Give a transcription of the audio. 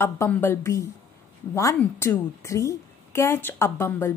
a bumblebee. 1, 2, 3, catch a bumblebee.